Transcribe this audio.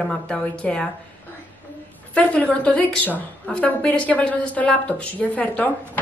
Από τα IKEA. Φέρ' το λίγο να το δείξω. Αυτά που πήρες και έβαλες μέσα στο λάπτοπ σου. Για φέρ' το.